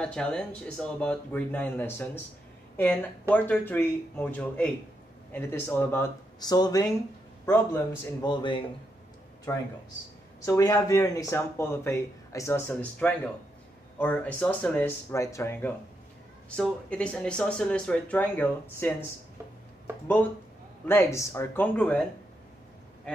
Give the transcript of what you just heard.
Challenge is all about grade 9 lessons in quarter 3, module 8, and it is all about solving problems involving triangles. So we have here an example of a isosceles triangle or isosceles right triangle. So it is an isosceles right triangle since both legs are congruent.